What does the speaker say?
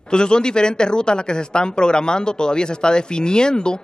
Entonces son diferentes rutas las que se están programando, todavía se está definiendo.